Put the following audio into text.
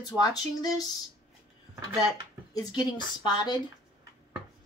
Watching this that is getting spotted.